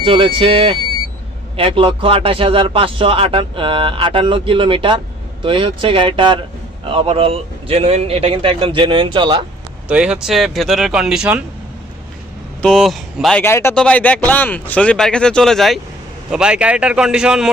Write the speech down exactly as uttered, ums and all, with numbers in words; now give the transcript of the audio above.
চলেছে এক লক্ষ আঠাশ হাজার পাঁচশো আটান্ন কিলোমিটার। তো এই হচ্ছে গাড়িটার ওভারঅল জেনুইন, এটা কিন্তু একদম জেনুইন চলা। তো এই হচ্ছে ভেতরের কন্ডিশন। তো ভাই, গাড়িটা তো ভাই দেখলাম, সজীব ভাইয়ের কাছে চলে যাই। তো ভাই, গাড়িটার কন্ডিশন।